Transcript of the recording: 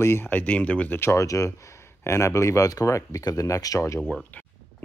I deemed it was the charger, and I believe I was correct because the Nexcharger worked.